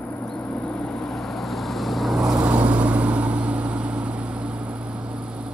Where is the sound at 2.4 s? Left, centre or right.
Right.